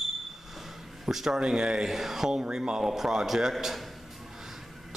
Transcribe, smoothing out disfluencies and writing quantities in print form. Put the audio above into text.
We're starting a home remodel project.